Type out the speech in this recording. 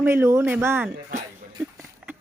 ไม่รู้ในบ้าน ได้ถ่ายอีกวะเนี่ย